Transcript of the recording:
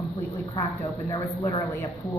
Completely cracked open. There was literally a pool.